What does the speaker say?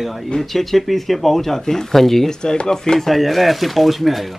ये 6-6 पीस के पाउच आते हैं। हाँ जी। इस टाइप का फ्री साइज आएगा, ऐसे पाउच में आएगा।